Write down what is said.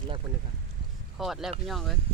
แล้วคนนี้ก็ ขอดแล้วพี่น้องเอ้ย